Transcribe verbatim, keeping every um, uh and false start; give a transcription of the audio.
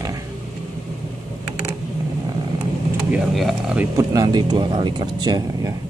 Nah, biar nggak ribet nanti dua kali kerja ya.